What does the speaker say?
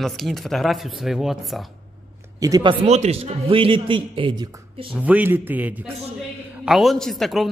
Она скинет фотографию своего отца. И ты посмотришь, вылитый Эдик. Вылитый Эдик. А он чистокровный.